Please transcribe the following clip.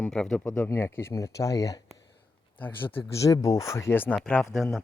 Prawdopodobnie jakieś mleczaje. Także tych grzybów jest naprawdę,